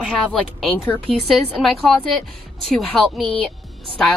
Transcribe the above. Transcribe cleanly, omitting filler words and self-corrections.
Have like anchor pieces in my closet to help me style.